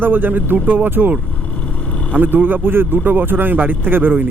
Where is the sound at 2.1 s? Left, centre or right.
Right.